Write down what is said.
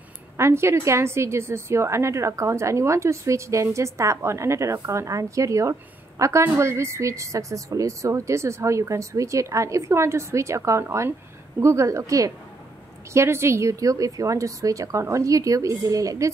And here you can see this is your another account, and you want to switch, then just tap on another account, and here your account will be switched successfully. So this is how you can switch it. And if you want to switch account on Google, okay, here is the YouTube. If you want to switch account on YouTube easily like this.